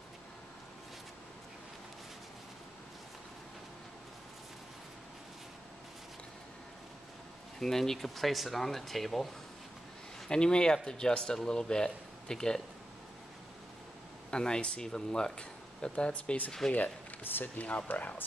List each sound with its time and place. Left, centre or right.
7.5 s speech: centre
10.2 s speech: centre
14.3 s speech: centre
16.7 s speech: left